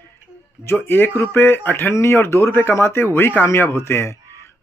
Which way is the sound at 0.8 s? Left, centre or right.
Left.